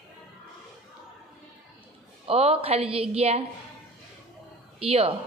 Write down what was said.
અ ખાલી જગ્યા ય.